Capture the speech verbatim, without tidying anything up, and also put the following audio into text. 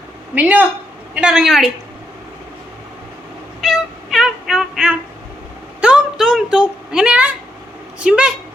മിന്നു, ഇങ്ങോട്ട് ഇറങ്ങി വാടി. തൂം തൂം തൂം. അങ്ങനെയാണ് ശിമ്പേ.